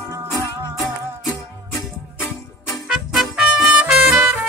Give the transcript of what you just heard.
(no speech)